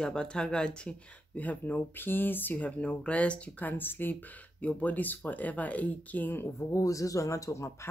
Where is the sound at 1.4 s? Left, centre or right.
Left.